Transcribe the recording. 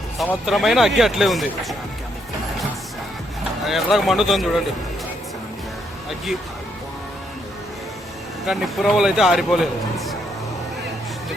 సంవత్సరమైన అగ్గి అట్లే ఉంది. ఎర్రగా మండుతుంది చూడండి అగ్గి. ఇంకా నిప్పురవ్వలు అయితే ఆరిపోలేదు.